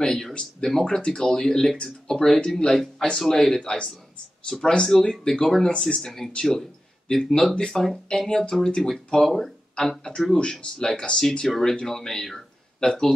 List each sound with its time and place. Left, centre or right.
0.0 s speech: centre
9.2 s speech: centre
9.8 s speech: centre